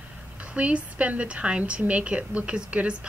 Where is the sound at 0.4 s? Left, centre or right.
Right.